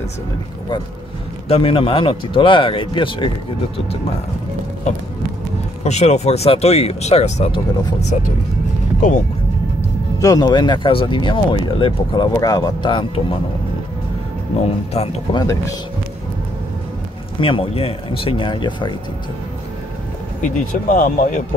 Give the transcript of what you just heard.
Attenzione, dico, guarda, dammi una mano a titolare, il piacere che chiedo a tutti, ma vabbè, forse l'ho forzato io, sarà stato che l'ho forzato io. Comunque, un giorno venne a casa di mia moglie, all'epoca lavorava tanto, ma non tanto come adesso. Mia moglie a insegnargli a fare i titoli. Mi dice, mamma, io